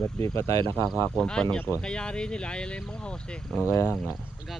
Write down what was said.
Ba't di pa tayo nakakakuha pa ng kuwan? Kayari nila, ay yung mga hose. O kaya nga.